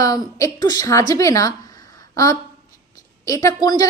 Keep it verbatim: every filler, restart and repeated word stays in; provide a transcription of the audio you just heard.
একটু সাজবে না, এটা কোন জায়গায়?